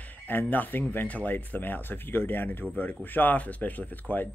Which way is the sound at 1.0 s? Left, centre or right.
Left.